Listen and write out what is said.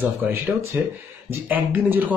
করে, সেটা হচ্ছে যে একদিনে যেরকম।